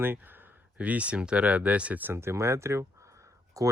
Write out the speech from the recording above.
8-10 см.